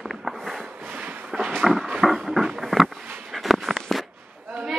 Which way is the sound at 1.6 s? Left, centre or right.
Centre.